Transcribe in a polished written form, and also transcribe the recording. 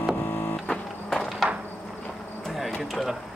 Yeah, get the